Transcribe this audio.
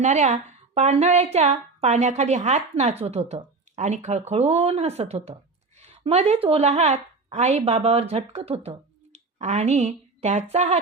पडणाऱ्या पान्हाळ्याच्या पाण्याखाली हात नाचवत होतं आणि खळखळून हसत होतं. मध्येच ओला हात आई बाबावर झटकत होतं आणि त्याचा हा.